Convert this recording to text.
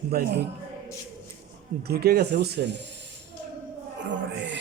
ভাই ঢুকে গেছে, বুঝছেন?